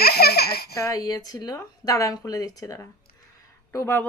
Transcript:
একটা ইয়ে ছিল, দাঁড়া আমি খুলে দিচ্ছি, দাঁড়া। টোবা।